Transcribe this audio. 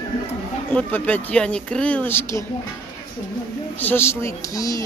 Вот по 5 юаней крылышки, шашлыки.